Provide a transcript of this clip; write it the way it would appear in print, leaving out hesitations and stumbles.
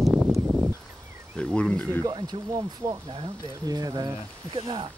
It wouldn't They've got into one flock now, haven't they? Yeah, they have. Look at that.